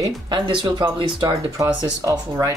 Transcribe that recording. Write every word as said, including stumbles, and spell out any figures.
And this will probably start the process of writing.